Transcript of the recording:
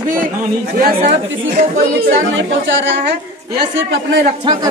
यह सांप किसी को कोई नुकसान नहीं पहुंचा रहा है, यह सिर्फ अपने रक्षा कर।